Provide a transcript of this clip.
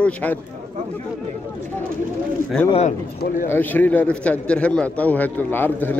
شحال؟ ايوا 20,000 تاع الدرهم عطاو هذا العرض هنا.